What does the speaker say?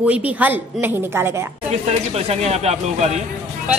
कोई भी हल नहीं निकाला गया। किस तरह की परेशानियां यहाँ पे आप लोगों को आ रही है?